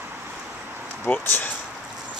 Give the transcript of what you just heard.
But